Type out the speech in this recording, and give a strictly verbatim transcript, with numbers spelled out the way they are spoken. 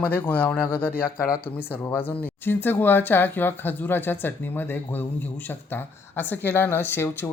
मध्ये घोळवण्या अगोदर या कडा तुम्ही सर्व बाजूंनी चिंचगुळाच्या किंवा खजुराच्या चटणीमध्ये घोळवून घेऊ शकता. असं केल्यानं शेव.